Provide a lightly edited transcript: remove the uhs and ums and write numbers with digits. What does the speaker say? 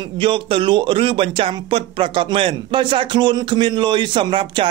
យកទៅលក់ឬបញ្ចាំពិតប្រាកដមែន ដោយសារខ្លួនគ្មានលុយសម្រាប់ចាយ។